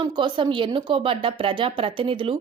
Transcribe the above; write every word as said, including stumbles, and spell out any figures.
కోసం ఎన్నుకోబడ్డ ప్రజాప్రతినిధులు.